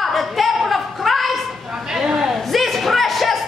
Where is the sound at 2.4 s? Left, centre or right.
Centre.